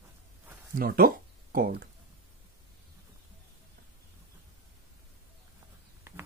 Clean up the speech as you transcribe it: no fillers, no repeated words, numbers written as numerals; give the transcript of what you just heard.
Notochord.